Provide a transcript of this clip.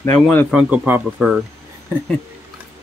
I want a Funko Pop of her.